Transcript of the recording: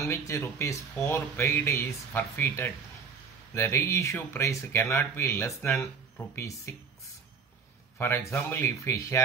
Which rupees 4 paid is forfeited, the reissue price cannot be less than rupees 6. For example, if a share